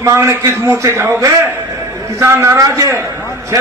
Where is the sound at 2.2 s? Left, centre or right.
Right.